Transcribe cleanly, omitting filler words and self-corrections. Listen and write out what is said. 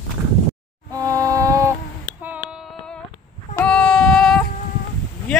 Oh, oh, oh.